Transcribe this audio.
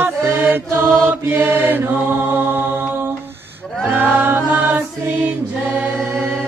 Affetto pieno, brama stringe.